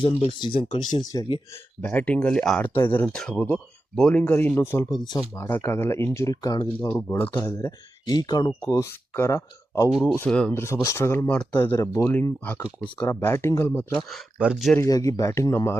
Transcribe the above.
By season ಕನ್ಸಿಸ್ಟೆನ್ಸಿಯಾಗಿ ಬ್ಯಾಟಿಂಗಲ್ಲಿ ಆಡ್ತಾ ಇದ್ದಾರೆ ಅಂತ ಹೇಳ್ಬೋದು. ಬೌಲಿಂಗಲ್ಲಿ ಇನ್ನೊಂದು ಸ್ವಲ್ಪ ದಿವಸ ಮಾಡೋಕ್ಕಾಗಲ್ಲ, ಇಂಜುರಿ ಕಾರಣದಿಂದ ಅವರು ಬಳಲ್ತಾ ಇದ್ದಾರೆ. ಈ ಕಾರಣಕ್ಕೋಸ್ಕರ ಅವರು ಅಂದರೆ ಸ್ವಲ್ಪ ಸ್ಟ್ರಗಲ್ ಮಾಡ್ತಾ ಇದ್ದಾರೆ ಬೌಲಿಂಗ್ ಹಾಕೋಕ್ಕೋಸ್ಕರ. ಬ್ಯಾಟಿಂಗಲ್ಲಿ ಮಾತ್ರ ಭರ್ಜರಿಯಾಗಿ ಬ್ಯಾಟಿಂಗ್ನ.